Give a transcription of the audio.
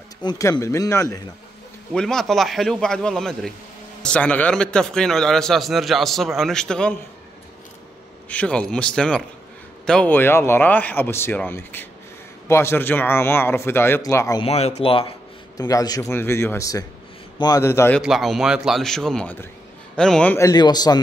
ونكمل من هنا لهنا، والما طلع حلو بعد والله ما أدري. بس احنا غير متفقين عود على أساس نرجع الصبح ونشتغل، شغل مستمر. تو يلا راح أبو السيراميك، باكر جمعه ما اعرف إذا يطلع أو ما يطلع. أنتم قاعد تشوفون الفيديو هسه، ما أدري إذا يطلع أو ما يطلع للشغل، ما أدري. المهم اللي وصلنا.